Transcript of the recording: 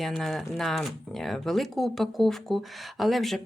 На велику упаковку, але вже.